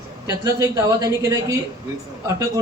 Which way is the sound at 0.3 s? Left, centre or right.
Centre.